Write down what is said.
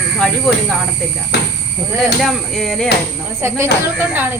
വഴി പോലും കാണത്തില്ല. ഇവിടെ എല്ലാം ഇലയായിരുന്നു. സെക്കൻഡുകൾ കൊണ്ടാണ്.